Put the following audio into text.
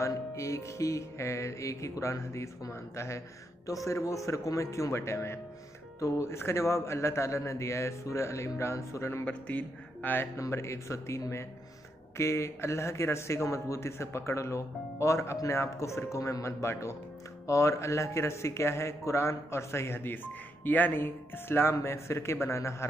एक ही है, एक ही कुरान हदीस को मानता है, तो फिर वो फ़िरक़ों में क्यों बटे हुए हैं? तो इसका जवाब अल्लाह ताला ने दिया है सूरह अल इमरान सूरह नंबर 3 आयत नंबर 103 में कि अल्लाह की रस्सी को मजबूती से पकड़ लो और अपने आप को फ़िरक़ों में मत बांटो। और अल्लाह की रस्सी क्या है? कुरान और सही हदीस। यानी इस्लाम में फ़िरक़े बनाना।